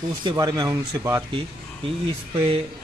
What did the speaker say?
तो उसके बारे में हम उनसे बात की कि इस पे।